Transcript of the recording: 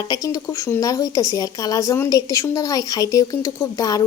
এটা কিন্তু খুব সুন্দর হইতাছে, আর কালার যেমন দেখতে সুন্দর হয়, খাইতেও কিন্তু খুব দারুণ।